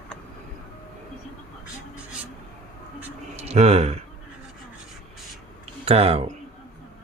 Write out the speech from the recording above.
5 9